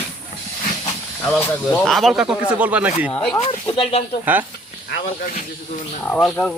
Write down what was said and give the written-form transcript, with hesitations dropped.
আবাল কাকু কিছু বলবা নাকি? হ্যাঁ। আবাল কাকু কিছু করবেন না। আবাল কাকু।